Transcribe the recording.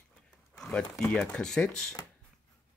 But the cassettes.